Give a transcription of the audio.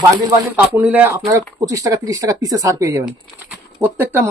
Bundle bundle কাপড় নিলে আপনারা 25 টাকা 30 টাকা পিসে ছাড় পেয়ে যাবেন। প্রত্যেকটা।